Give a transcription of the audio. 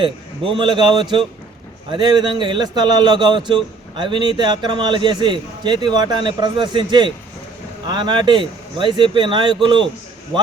భూములు కావచ్చు, అదేవిధంగా ఇళ్ల స్థలాల్లో కావచ్చు, అవినీతి అక్రమాలు చేసి చేతి వాటాన్ని ప్రదర్శించి ఆనాటి వైసీపీ నాయకులు.